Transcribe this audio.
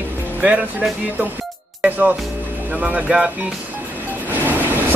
Meron sila ditong pesos na mga guppies.